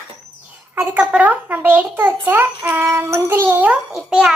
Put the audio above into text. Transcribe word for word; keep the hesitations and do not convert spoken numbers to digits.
அதுக்கப்புறம் நம்ம எடுத்து வச்ச முந்திரியையும் இப்போயே.